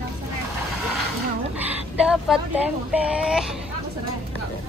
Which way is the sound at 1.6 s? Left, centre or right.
Centre.